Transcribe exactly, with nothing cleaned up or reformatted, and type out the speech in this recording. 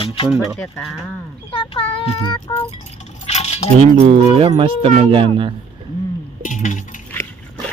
સુંદર. બટેકા, હા. લીંબુ એ મસ્ત મજાના. હમ. હમ.